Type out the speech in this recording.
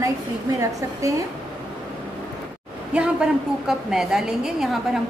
Night fridge में रख सकते हैं। यहाँ पर हम 2 कप मैदा लेंगे। यहाँ पर हम